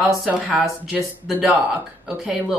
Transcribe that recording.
Also has just the dog, okay?